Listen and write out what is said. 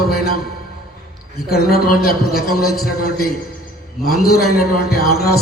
పోయినాం. ఇక్కడ ఉన్నటువంటి అప్పుడు గతంలో ఇచ్చినటువంటి మంజూరైనటువంటి ఆల్ట్రా.